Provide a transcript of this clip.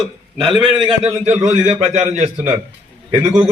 48 గంటల నుంచి రోజు ఇదే ప్రచారం చేస్తున్నారు. ఎందుకు?